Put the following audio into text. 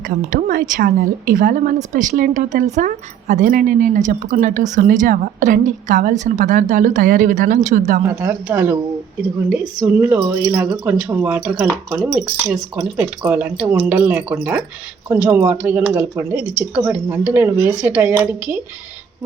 Welcome to my channel. ఇవాళ మన special ఏంటో తెలుసా? అదేనండి, నేను చెప్పుకున్నట్టు సున్నిజావ. రండి, కావాల్సిన పదార్థాలు, తయారీ విధానం చూద్దాం. పదార్థాలు ఇదిగోండి. సున్నులో ఇలాగ కొంచెం వాటర్ కలుపుకొని మిక్స్ చేసుకొని పెట్టుకోవాలి. అంటే ఉండలు లేకుండా కొంచెం వాటర్గానే కలుపుకోండి. ఇది చిక్కబడింది అంటే నేను వేసే టయానికి.